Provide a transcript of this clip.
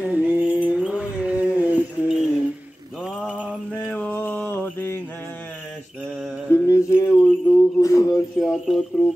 Miluiește! Doamne, odihnește! Dumnezeul Duhurilor și a tot trupurilor.